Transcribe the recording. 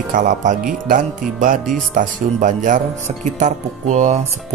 Kala pagi dan tiba di stasiun Banjar sekitar pukul 10.